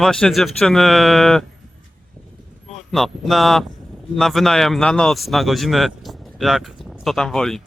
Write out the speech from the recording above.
Właśnie dziewczyny, no, na wynajem, na noc, na godziny, jak kto tam woli.